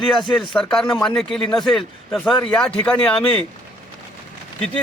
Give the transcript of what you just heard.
असेल, सरकारनं मान्य केली नसेल, तर सर या ठिकाणी आम्ही किती